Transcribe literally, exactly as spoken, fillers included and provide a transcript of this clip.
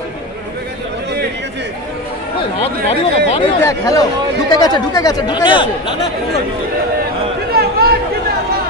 দেখ, হ্যালো, ঢুকে গেছে, ঢুকে গেছে, ঢুকে গেছে।